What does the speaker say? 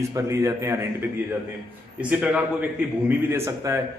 पर लिए जाते हैं या रेंट पे दिए जाते हैं। इसी प्रकार कोई व्यक्ति भूमि भी दे सकता है।